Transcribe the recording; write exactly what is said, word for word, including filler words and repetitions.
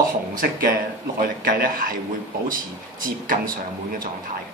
紅色嘅耐力計咧係會保持接近常滿嘅狀態嘅。